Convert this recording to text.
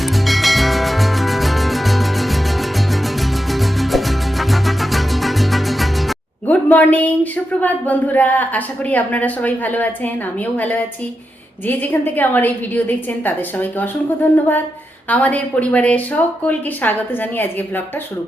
Good morning, সুপ্রভাত বন্ধুরা। আশা করি আপনারা সবাই ভালো আছেন, আমিও ভালো আছি। যে যেখান থেকে আমার এই ভিডিও দেখছেন তাদের সবাইকে অসংখ্য ধন্যবাদ। আমাদের পরিবারের সকলকে স্বাগত জানিয়ে আজকে ব্লগটা শুরু।